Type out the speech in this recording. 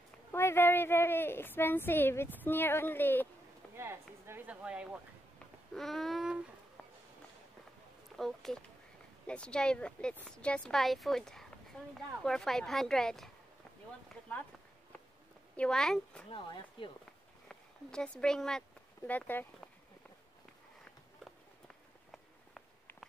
Why very, very expensive? It's near only. Yes, it's the reason why I walk. Okay. Let's jive. Let's just buy food for 500. You want that mat? You want? No, I ask you. Just bring mat better.